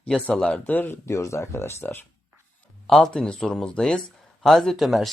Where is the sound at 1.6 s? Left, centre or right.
Left.